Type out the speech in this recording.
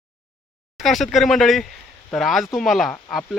नमस्कार शेतकरी मंडळी, तर आज तुम्हाला आपल्या